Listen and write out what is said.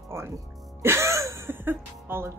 on all of